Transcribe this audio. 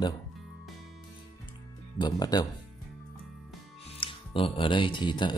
Đầu. Bấm bắt đầu. Rồi ở đây thì ta.